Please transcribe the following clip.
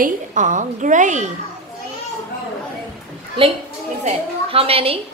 Are gray. Linh said, how many?